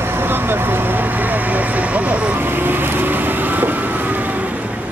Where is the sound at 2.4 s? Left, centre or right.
Right.